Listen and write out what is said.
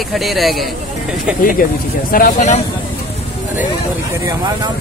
खड़े रह गए। ठीक है जी, ठीक है। सर आपका नाम? अरे हमारा नाम।